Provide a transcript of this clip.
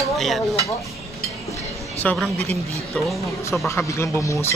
Ayan. Sobrang dilim dito. So baka biglang bumuhos.